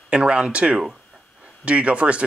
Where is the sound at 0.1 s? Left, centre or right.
Centre.